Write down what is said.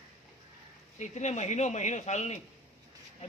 तो इतने महीनों महीनों, साल नहीं।